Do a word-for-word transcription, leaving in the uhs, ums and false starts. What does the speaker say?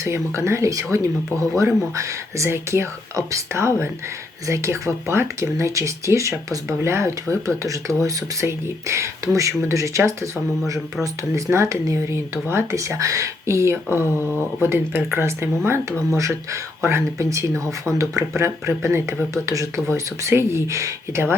Своєму каналі. Сьогодні ми поговоримо, за яких обставин, за яких випадків найчастіше позбавляють виплату житлової субсидії. Тому що ми дуже часто з вами можемо просто не знати, не орієнтуватися, і о, в один прекрасний момент вам можуть органи пенсійного фонду припинити виплату житлової субсидії, і для вас